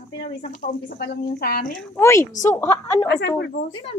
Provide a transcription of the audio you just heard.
Pinawisan ko pa, umpisa pa lang yun sa amin. Uy, so ano ito? Asan pulbos?